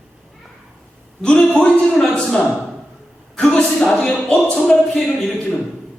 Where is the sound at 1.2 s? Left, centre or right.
Centre.